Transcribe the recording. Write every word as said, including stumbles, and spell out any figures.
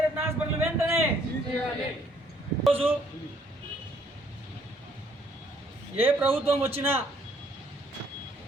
Hospital వెంటనే. రోజు ఏ ప్రభుత్వం వచ్చినా.